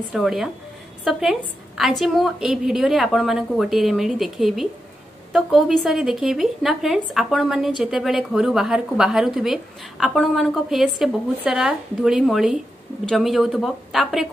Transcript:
Odia. So friends, ଆଜି ମୁଁ ଏଇ ଭିଡ଼ିଓରେ ଆପଣମାନଙ୍କୁ ଗୋଟିଏ ରେମେଡି ଦେଖେଇବି। ତ କେଉଁ ବିଷୟରେ ଦେଖେଇବି ନା ଫ୍ରେଣ୍ଡସ୍, ଆପଣମାନେ ଯେତେବେଳେ ଘରୁ ବାହାରକୁ ବାହାରୁଥିବେ, ଆପଣମାନଙ୍କ ଫେସ୍ରେ ବହୁତ ସାରା ଧୂଳି ମଳି ଜମି ଯାଉଥିବ, ତାପରେ।